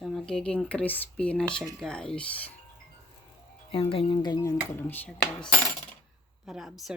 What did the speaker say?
So, magiging crispy na siya, guys. Ayan, ganyan-ganyan ko lang siya, guys. Para absorb.